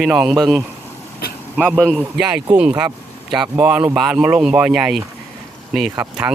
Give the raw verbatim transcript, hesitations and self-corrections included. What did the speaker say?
พี่น้องเบิง มาเบิงย่ายกุ้งครับ จากบ่ออนุบาลมาลงบ่อใหญ่ นี่ครับถัง